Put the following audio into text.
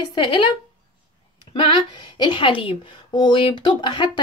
السائلة مع الحليب، وبتبقى حتى.